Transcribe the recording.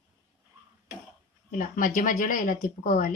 ఇలా మధ్య మధ్యలో ఇలా తిప్పుకోవాలి.